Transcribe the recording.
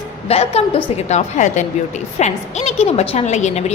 Welcome to Secret of Health and Beauty. Friends, இன்னைக்கு நம்ம சேனலில் என்ன வீடியோ?